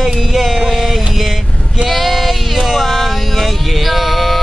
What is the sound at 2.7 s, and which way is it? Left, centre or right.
Music, centre.